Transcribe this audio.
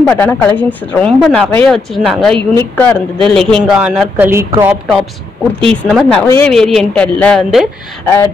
But ஆனால் collections ரொம்ப நிறைய வச்சுருந்தாங்க. யூனிக்காக இருந்தது. லெஹெங்கா, அனார்கலி, கிராப் டாப்ஸ், குர்த்திஸ் இந்த மாதிரி நிறைய வேரியன்ட்டில் வந்து.